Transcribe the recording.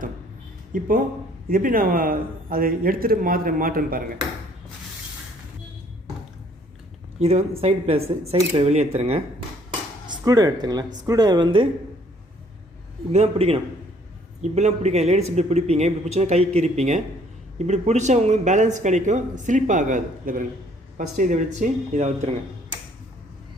இப்போது இது எப்படி நான் அதை எடுத்துகிட்டு மாற்றம் பாருங்கள். இது வந்து side place, side place வெளியே எடுத்துருங்க. ஸ்க்ரூ எடுத்துங்களேன். ஸ்க்ரூ வந்து இப்படி தான் பிடிக்கணும். இப்படிலாம் பிடிக்க லேடிஸ் இப்படி பிடிப்பீங்க. இப்படி பிடிச்சா கை கிரிப்பீங்க. இப்படி பிடிச்சா உங்களுக்கு பேலன்ஸ் கிடைக்கும், ஸ்லிப் ஆகாது. இதை பாருங்க, ஃபஸ்ட்டு இதை வச்சு இதை அவுத்துருங்க.